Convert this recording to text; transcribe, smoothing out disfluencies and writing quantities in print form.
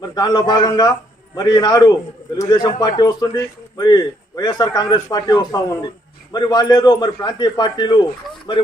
మరి దానిలో భాగంగా మరి ఈనాడు తెలుగుదేశం పార్టీ వస్తుంది, మరి వైఎస్ఆర్ కాంగ్రెస్ పార్టీ వస్తూ ఉంది. మరి వాళ్ళేదో మరి ప్రాంతీయ పార్టీలు మరి.